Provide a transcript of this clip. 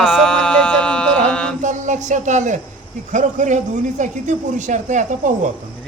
असं म्हणल्याच्या नंतर हनुमंताला लक्षात आलं की खरोखर ह्या दोन्हीचा किती पुरुषार्थ आहे, आता पाहू आपण.